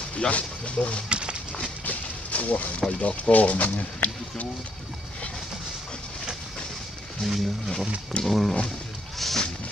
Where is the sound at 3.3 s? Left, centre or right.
Left.